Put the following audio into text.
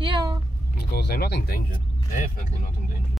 Yeah. Because they're not endangered. Definitely not endangered.